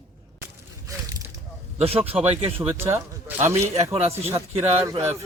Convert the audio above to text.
দর্শক সবাইকে শুভেচ্ছা। আমি এখন আছি সাতক্ষীরার।